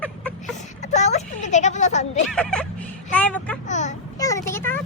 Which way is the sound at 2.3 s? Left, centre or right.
Centre.